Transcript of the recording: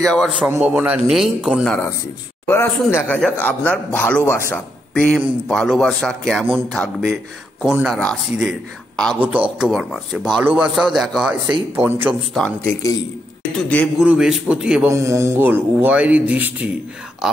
যাওয়ার সম্ভাবনা নেই কন্যা রাশির। এবার আসুন দেখা যাক আপনার ভালোবাসা, প্রেম ভালোবাসা কেমন থাকবে কন্যা রাশিদের আগত অক্টোবর মাসে। ভালোবাসাও দেখা হয় সেই পঞ্চম স্থান থেকেই। যেহেতু দেবগুরু বৃহস্পতি এবং মঙ্গল উভয়েরই দৃষ্টি।